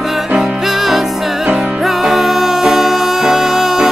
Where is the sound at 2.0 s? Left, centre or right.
Centre.